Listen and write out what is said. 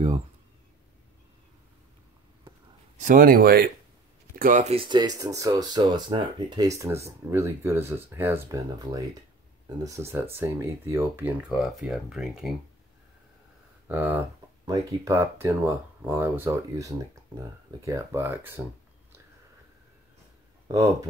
Go. So anyway, coffee's tasting so-so. It's not tasting as really good as it has been of late. And this is that same Ethiopian coffee I'm drinking. Mikey popped in while I was out using the cat box, and oh.